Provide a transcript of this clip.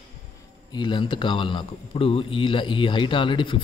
ఈ లెంత్ కావాలి నాకు. ఇప్పుడు ఈ హైట్ ఆల్రెడీ